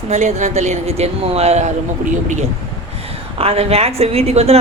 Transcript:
எதுனா தெரியல, எனக்கு ஜென்மம் ரொம்ப பிடிக்கவே பிடிக்காது. அந்த மேக்ஸை வீட்டுக்கு வந்து நான்.